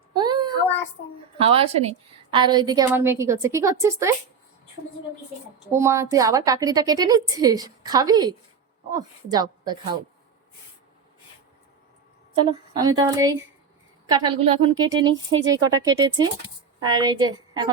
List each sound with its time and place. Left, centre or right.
0.1 s child singing: centre
1.4 s a woman's voice: right
5.7 s a woman's voice: centre
12.4 s a woman's voice: right